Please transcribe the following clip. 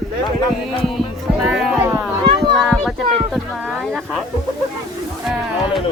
นี่ข้างล่าง ข้างล่างก็จะเป็นต้นไม้นะคะ